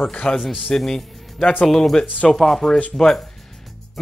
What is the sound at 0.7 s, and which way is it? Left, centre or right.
Speech, left.